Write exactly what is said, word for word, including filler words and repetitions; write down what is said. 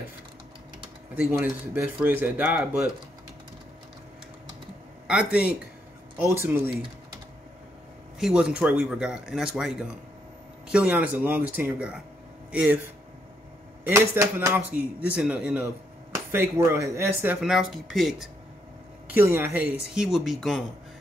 I think one of his best friends had died, but I think ultimately he wasn't Troy Weaver guy, and that's why he gone. Killian is the longest tenured guy. If Ed Stefanowski, this in a, in a fake world, has Ed Stefanowski picked Killian Hayes, he would be gone.